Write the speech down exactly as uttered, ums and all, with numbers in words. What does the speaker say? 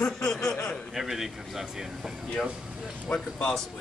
Everything comes off the internet. Yep. What could possibly